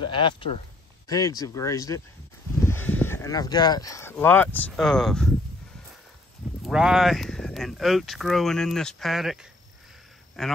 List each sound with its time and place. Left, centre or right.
0.0 s speech: centre
6.6 s speech: centre